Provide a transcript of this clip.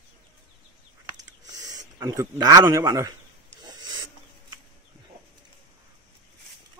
Ăn cực đá luôn các bạn ơi.